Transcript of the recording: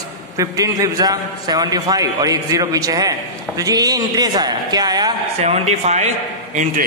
15 5 75 और एक जीरो पीछे है, तो जी ये इंटरेस्ट आया, क्या आया? 75 इंटरेस्ट।